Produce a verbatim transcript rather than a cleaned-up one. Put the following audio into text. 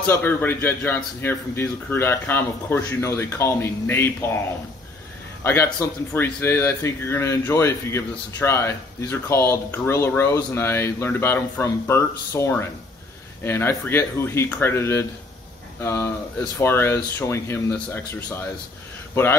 What's up, everybody? Jed Johnson here from Diesel Crew dot com. Of course, you know they call me Napalm. I got something for you today that I think you're gonna enjoy if you give this a try. These are called Gorilla Rows, and I learned about them from Bert Soren. And I forget who he credited uh, as far as showing him this exercise. But I